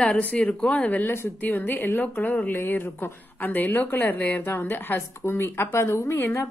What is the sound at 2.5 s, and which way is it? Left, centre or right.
A woman's voice, left.